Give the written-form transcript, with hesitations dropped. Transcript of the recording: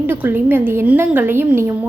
மைண்டுக்குள்ளேயும் அந்த எண்ணங்களையும் நீங்கள்.